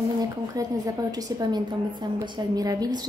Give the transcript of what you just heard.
Omówienia konkretnych zapachów oczywiście pamiętam, obiecałam Gosia Mirabilis.